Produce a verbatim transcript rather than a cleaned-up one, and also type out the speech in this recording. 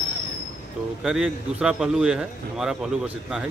तो खैर ये दूसरा पहलू ये है, हमारा पहलू बस इतना है।